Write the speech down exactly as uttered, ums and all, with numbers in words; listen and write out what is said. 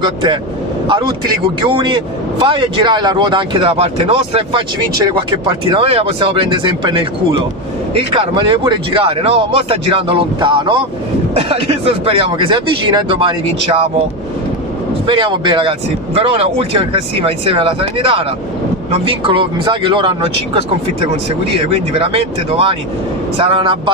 A te, a rutti li cucchioni, fai girare la ruota anche dalla parte nostra e facci vincere qualche partita, non è che la possiamo prendere sempre nel culo. Il karma deve pure girare, no? Mo sta girando lontano, adesso speriamo che si avvicina e domani vinciamo. Speriamo bene, ragazzi. Verona ultima in classifica insieme alla Salernitana, non vincono, mi sa che loro hanno cinque sconfitte consecutive, quindi veramente domani sarà una battaglia.